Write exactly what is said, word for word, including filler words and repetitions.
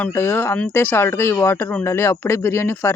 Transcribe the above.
ఉంటాయో అంతే సాల్ట్ గా ఈ వాటర్ ఉండాలి. అప్పుడే బిర్యానీ.